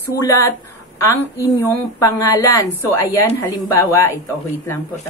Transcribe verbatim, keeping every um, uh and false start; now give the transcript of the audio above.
Sulat ang inyong pangalan. So, ayan, halimbawa, ito, wait lang po.